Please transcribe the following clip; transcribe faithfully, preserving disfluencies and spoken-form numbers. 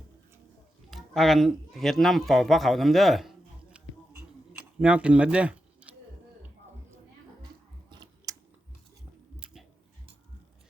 พากันเฮ็ดน้ำเป่าพระเขาน้ำเด้อ แมวกินหมดเด้อ